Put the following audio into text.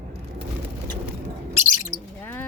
Ayan.